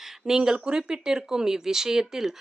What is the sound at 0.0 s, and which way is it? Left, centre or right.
Speech, centre.